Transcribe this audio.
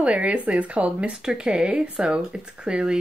Hilariously, it's called Mr. K, so it's clearly